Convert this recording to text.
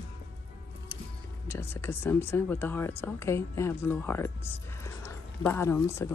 Jessica Simpson with the hearts. Okay, they have the little hearts bottoms to go.